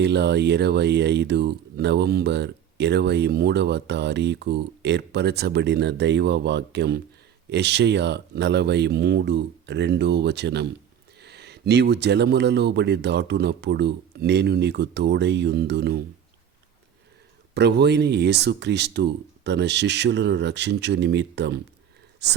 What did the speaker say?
2025 November 23వ తారీఖు ఏర్పరచబడిన దైవవాక్యం యెషయా 43:2 వచనం. నీవు జలములలో బడి దాటునప్పుడు నేను నీకు తోడైయుందును. ప్రభు అయిన యేసుక్రీస్తు తన శిష్యులను రక్షించు నిమిత్తం.